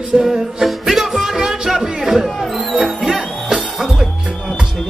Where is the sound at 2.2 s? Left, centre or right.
Centre.